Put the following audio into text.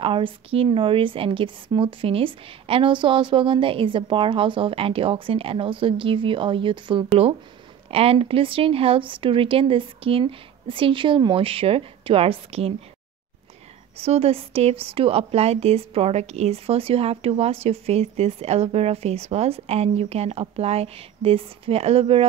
Our skin nourishes and gives smooth finish. And also ashwagandha is a powerhouse of antioxidant and also give you a youthful glow. And glycerin helps to retain the skin essential moisture to our skin. So the steps to apply this product is, first you have to wash your face this aloe vera face wash, and you can apply this aloe vera.